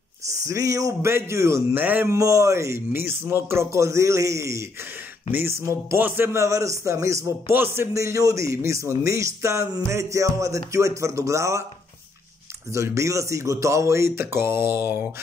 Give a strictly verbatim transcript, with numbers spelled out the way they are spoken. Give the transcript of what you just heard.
Svi je ubeđuju, nemoj, mi smo krokodili, mi smo posebna vrsta, mi smo posebni ljudi, mi smo ništa, neće ova da čuje, tvrdoglava. Zaljubila se i gotovo i tako.